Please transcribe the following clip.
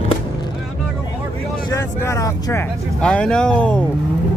Just got off track. I know.